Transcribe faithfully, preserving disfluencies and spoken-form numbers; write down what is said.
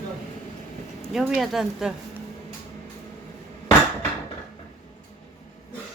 Jag vet inte.